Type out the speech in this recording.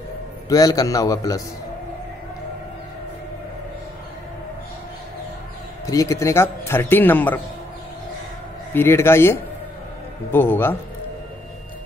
12 करना होगा प्लस। फिर ये कितने का, 13 नंबर पीरियड का ये वो होगा।